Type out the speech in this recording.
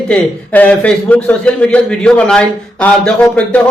Facebook, social মিডিয়াত video বানাইন। আর দেখো, প্রত্যেক।